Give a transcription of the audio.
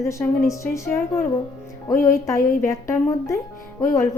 সঙ্গে নিশ্চয়ই শেয়ার করব। তাই ওই ব্যাগটার মধ্যে ওই অল্প।